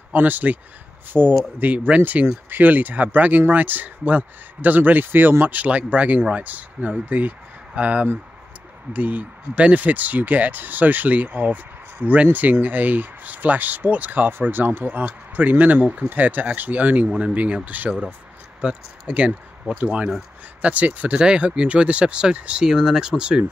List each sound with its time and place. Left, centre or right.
0.1 s speech: right
1.1 s speech: centre
1.9 s speech: right
18.6 s speech: right